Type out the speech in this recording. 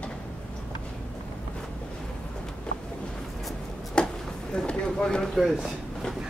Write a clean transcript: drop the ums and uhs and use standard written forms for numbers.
Thank you for your choice.